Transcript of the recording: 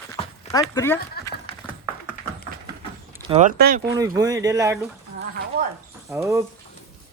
હા ક્રિયા વર્તાય કોણ ભૂઈ ડેલા આડું. હા હા. હવે.